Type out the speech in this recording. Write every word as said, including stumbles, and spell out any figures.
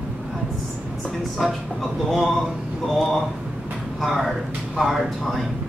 It's, it's been such a long, long, hard, hard time.